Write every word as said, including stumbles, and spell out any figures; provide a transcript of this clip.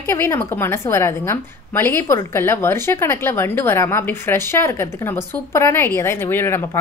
சமைக்கவே நமக்கு மனசு வராதுங்க. மளிகை பொருட்களில் வருஷ கணக்கில் வண்டு வராமல் அப்படி ஃப்ரெஷ்ஷாக இருக்கிறதுக்கு நம்ம சூப்பரான ஐடியா தான் இந்த வீடியோவில் நம்ம.